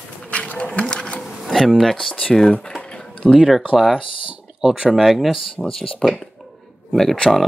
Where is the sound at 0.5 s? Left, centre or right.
Left.